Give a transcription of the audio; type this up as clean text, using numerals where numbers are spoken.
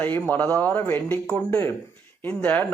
மனதார வேண்டிக் கொண்டு இந்த.